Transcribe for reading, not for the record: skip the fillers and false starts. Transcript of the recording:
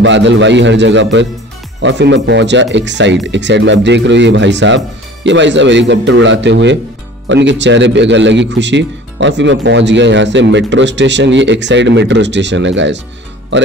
बादल वाई हर जगह पर। और फिर मैं पहुंचा एक्साइड। एक्साइड में आप देख रहे हो ये भाई साहब हेलीकॉप्टर उड़ाते हुए और उनके चेहरे पे एक अलग ही खुशी। और फिर मैं पहुंच गया यहाँ से मेट्रो स्टेशन। ये Exide metro station है गाइस। और।